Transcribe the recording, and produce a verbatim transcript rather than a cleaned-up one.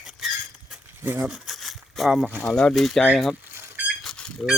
นี่ครับ ป้ามาหาแล้วดีใจนะครับ ดู